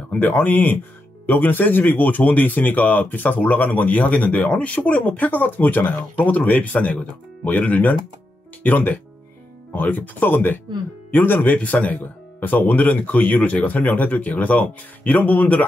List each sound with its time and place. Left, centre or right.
0.2 s speech: left